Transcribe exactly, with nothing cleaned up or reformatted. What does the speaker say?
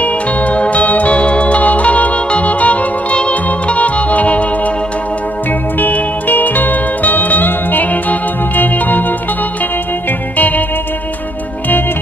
(no speech)